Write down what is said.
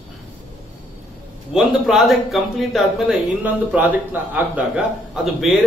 ಒಂದು project complete ಆದ್ಮೇಲೆ ಇನ್ನೊಂದು ಪ್ರಾಜೆಕ್ಟ್ ನ ಹಾಕಿದಾಗ ಅದು ಬೇರೆ.